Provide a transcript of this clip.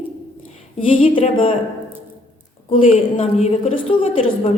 Її треба, коли нам її використовувати, розбавляти.